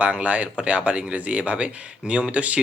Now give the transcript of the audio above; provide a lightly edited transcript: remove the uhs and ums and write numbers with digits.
বাংলা, এরপরে আবার ইংরেজি, এভাবে নিয়মিত।